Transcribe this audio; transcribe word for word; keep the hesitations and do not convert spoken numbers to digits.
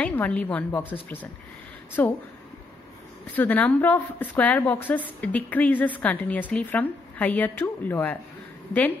Only one box is present. So, so the number of square boxes decreases continuously from higher to lower. Then